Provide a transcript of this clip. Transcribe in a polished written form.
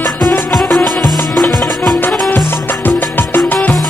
(no speech)